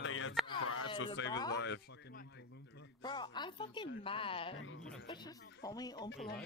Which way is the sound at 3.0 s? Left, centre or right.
Centre.